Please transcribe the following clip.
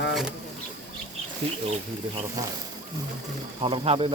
พี่โอ้พี่ไปถอดรองเท้า ถอดรองเท้าด้วยนะ